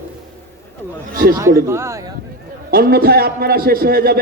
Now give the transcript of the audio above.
শেষ করে দিন, অন্যথায় আপনারা শেষ হয়ে যাবেন।